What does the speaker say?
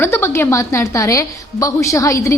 ಬಗ್ಗೆ ಮಾತನಾಡ್ತಾರೆ. ಬಹುಶಃ ಇದರಿಂದ.